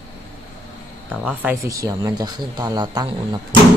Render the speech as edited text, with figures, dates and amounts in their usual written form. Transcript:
แต่ว่าไฟสีเขียวมันจะขึ้นตอนเราตั้งอุณหภูมิ